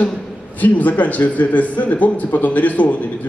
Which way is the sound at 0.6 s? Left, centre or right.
Left.